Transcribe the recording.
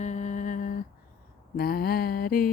나를.